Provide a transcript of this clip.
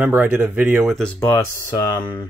Remember I did a video with this bus.